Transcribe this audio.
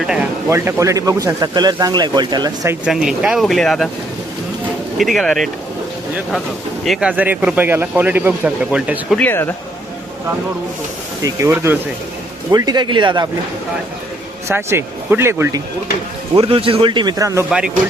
गोल्टा quality बघू शकता, colour चांगला आहे गोल्टाला, साईज चांगली. काय बघले दादा, किती गेला रेट? 1000. 1001 रुपये गेला. क्वालिटी बघू शकता गोल्टाची. कुठली आहे दादा? चांदवड, उर्दू. ठीक आहे, उर्दूचे. गोल्टी काय केली दादा आपली? 600. कुठली आहे गोल्टी? उर्दूचीच गोल्टी मित्रांनो, बारीक गोल्टी.